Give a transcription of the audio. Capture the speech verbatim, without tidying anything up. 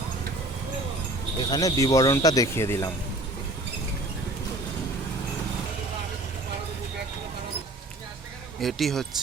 এখানে বিবরণটা দেখিয়ে দিলাম। এটি হচ্ছে।